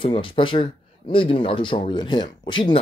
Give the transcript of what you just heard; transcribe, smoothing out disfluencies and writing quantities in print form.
Naruto's pressure, merely deeming Naruto stronger than him, which he did not.